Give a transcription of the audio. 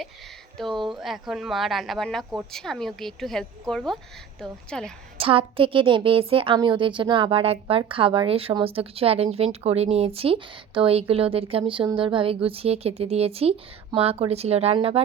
তো এখন মা রান্না বান্না করছে, আমিও গিয়ে একটু হেল্প করব। তো চলো। ছাদ থেকে নেমে এসে আমি ওদের জন্য আবার একবার খাবারের সমস্ত কিছু অ্যারেঞ্জমেন্ট করে নিয়েছি। তো এইগুলো ওদেরকে আমি সুন্দরভাবে গুছিয়ে খেতে দিয়েছি। মা করেছিল রান্না।